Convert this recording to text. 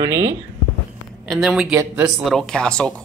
And then we get this little castle.